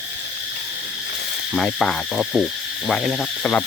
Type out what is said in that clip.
ไม้ป่าก็ปลูกไว้นะครับสลับ